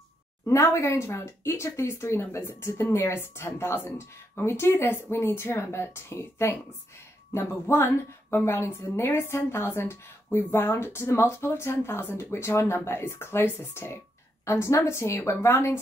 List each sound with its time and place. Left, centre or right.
0.5 s a woman's voice: left